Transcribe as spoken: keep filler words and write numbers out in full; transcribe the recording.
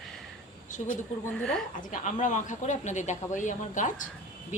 শুভ দুপুর বন্ধুরা, আজকে আমরা মাখা করে আপনাদের দেখাবো। এই আমার গাছ।